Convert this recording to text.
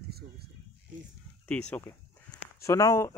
30, okay. So now